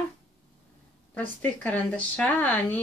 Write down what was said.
Простых карандаша, они